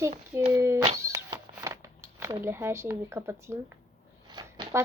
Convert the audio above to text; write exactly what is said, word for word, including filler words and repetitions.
Teşekkür. Şöyle her şeyi bir kapatayım.